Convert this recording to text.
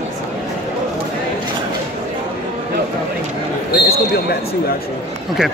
It's gonna be on mat 2, actually. Okay.